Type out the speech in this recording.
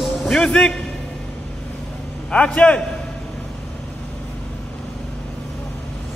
Music. Action.